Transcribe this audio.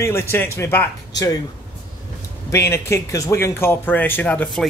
Really takes me back to being a kid, because Wigan Corporation had a fleet.